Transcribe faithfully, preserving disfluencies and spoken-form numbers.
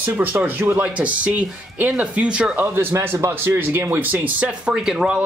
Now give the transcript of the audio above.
Superstars you would like to see in the future of this massive box series. Again, we've seen Seth freaking Rollins.